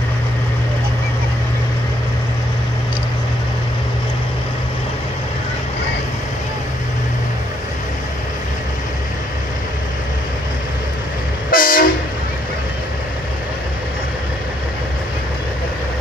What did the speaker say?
(no speech)